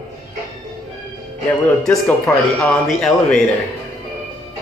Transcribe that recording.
You have a little disco party on the elevator.